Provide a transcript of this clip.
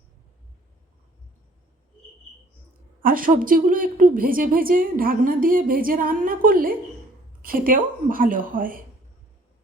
আর সবজিগুলো একটু ভেজে ভেজে ঢাকনা দিয়ে ভেজে রান্না করলে খেতেও ভালো হয়।